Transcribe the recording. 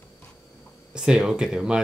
生を受けて生まれ